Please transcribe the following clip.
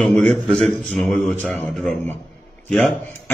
Onwe gị present na onwe gị otu ahụ, ọ dịrọ mma ya.